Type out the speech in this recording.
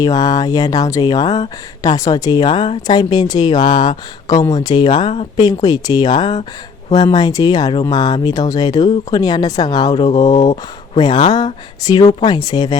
ရွာ၊ရန်တောင်ကျေးရွာ၊တာဆော့ကျေးရွာ၊ကျိုင်းပင်ကျေးရွာ၊ကုန်းမွန်ကျေးရွာ၊ပင်ကွေကျေးရွာ၊ဝမ်မိုင်ကျေးရွာတို့မှမီးသုံးစွဲသူ725ဦးတို့ကိုဝင်အား0.7။